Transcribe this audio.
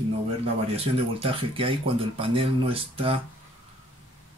Sino ver la variación de voltaje que hay cuando el panel no está.